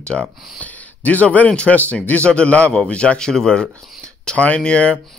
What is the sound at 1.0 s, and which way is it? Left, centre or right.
A man's voice, left.